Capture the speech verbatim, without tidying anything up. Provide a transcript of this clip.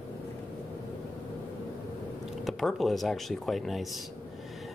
The purple is actually quite nice.